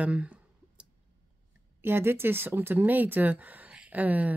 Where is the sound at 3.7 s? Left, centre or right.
Right.